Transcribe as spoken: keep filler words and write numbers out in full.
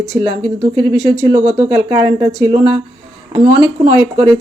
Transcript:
ছিলাম, কিন্তু দুঃখের বিষয় ছিল গতকাল কারেন্টটা ছিল না। আমি অনেকক্ষণ ওয়েট করে।